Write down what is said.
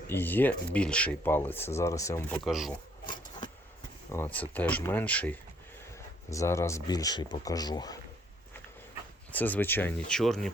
І є більший палець. Зараз я вам покажу. О, це теж менший. Зараз більший покажу. Це звичайні чорні.